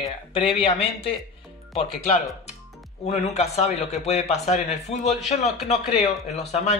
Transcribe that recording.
previamente, porque claro, uno nunca sabe lo que puede pasar en el fútbol. Yo no creo en los amaños.